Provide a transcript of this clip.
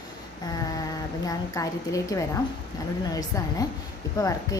അപ്പം ഞാൻ കാര്യത്തിലേക്ക് വരാം. ഞാനൊരു നേഴ്സാണ്. ഇപ്പോൾ വർക്ക്.